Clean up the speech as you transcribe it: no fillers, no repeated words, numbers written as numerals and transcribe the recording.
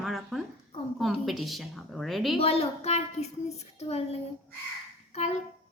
আমার এখন কম্পিটিশন হবে। রেডি? বলো, কার কিসমিস খেতে ভালো লাগে? কাল।